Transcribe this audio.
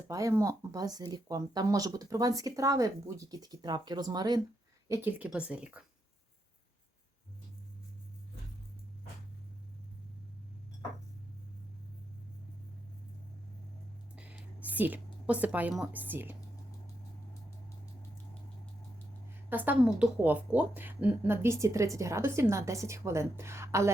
Посипаємо базиліком. Там може бути прованські трави, будь-які такі травки, розмарин. Я тільки базилік. Сіль. Посипаємо сіль. Та ставимо в духовку на 230 градусів на 10 хвилин. Але